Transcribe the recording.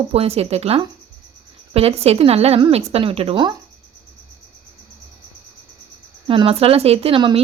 உப்பு வந்து சேர்த்துக்கலாம். இப்போ எல்லாத்தையும் சேர்த்து நல்லா நம்ம மிக்ஸ் பண்ணி விட்டுடுவோம். அந்த மசாலாலாம் சேர்த்து நம்ம மீன்.